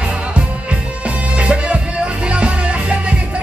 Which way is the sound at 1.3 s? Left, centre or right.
Right.